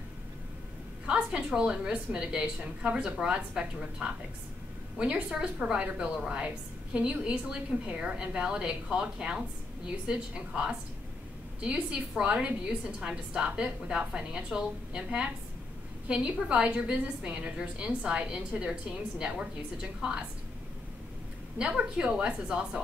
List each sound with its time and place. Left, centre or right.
1.0 s a woman's voice: centre
21.5 s a woman's voice: centre